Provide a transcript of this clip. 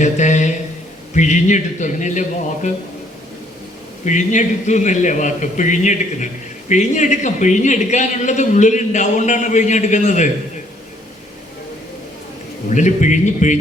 അദ്ദേഹത്തെ പിഴിഞ്ഞെടുത്തു. അങ്ങനെയല്ലേ വാക്ക്? പിഴിഞ്ഞെടുത്തു എന്നല്ലേ വാക്ക്? പിഴിഞ്ഞെടുക്കുന്നത്. പിഴിഞ്ഞെടുക്കാനുള്ളത് ഉള്ളിലുണ്ടാവുകൊണ്ടാണ് പിഴിഞ്ഞെടുക്കുന്നത്. ഉള്ളിൽ പിഴിഞ്ഞ്.